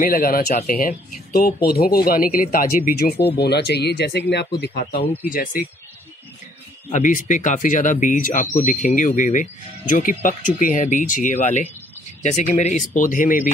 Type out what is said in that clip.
में लगाना चाहते हैं तो पौधों को उगाने के लिए ताज़े बीजों को बोना चाहिए। जैसे कि मैं आपको दिखाता हूँ कि जैसे अभी इस पे काफ़ी ज़्यादा बीज आपको दिखेंगे उगे हुए, जो कि पक चुके हैं बीज ये वाले। जैसे कि मेरे इस पौधे में भी।